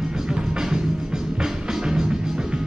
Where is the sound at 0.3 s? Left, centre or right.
Centre.